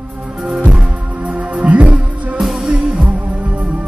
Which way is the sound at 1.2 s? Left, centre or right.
Right.